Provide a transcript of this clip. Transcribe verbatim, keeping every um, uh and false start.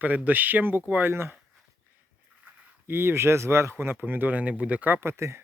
Перед дощем буквально. І вже зверху на помідори не буде капати.